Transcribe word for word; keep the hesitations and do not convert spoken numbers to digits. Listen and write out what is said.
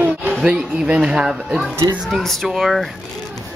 They even have a Disney store.